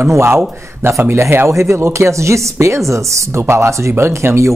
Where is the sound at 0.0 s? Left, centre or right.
Right.